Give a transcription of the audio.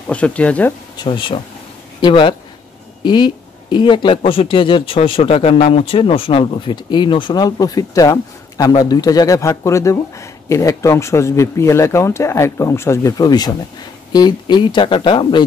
65,600। এবার এই 1,65,600 টাকার নাম হচ্ছে নোশনাল প্রফিট। এই নোশনাল প্রফিটটা আমরা দুইটা জায়গায় ভাগ করে দেব। এর একটা অংশ আসবে পিএল অ্যাকাউন্টে, আর একটা অংশ আসবে প্রভিশনে। এই টাকাটা আমরা এই